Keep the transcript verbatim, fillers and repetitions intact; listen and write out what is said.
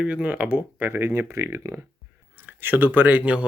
Або передньопривідною. Щодо переднього.